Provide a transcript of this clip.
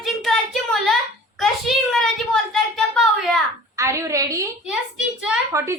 क्लासची मुलं कशी इंग्रजी बोलतात ते पाहूया. Are you ready? Yes, teacher. What is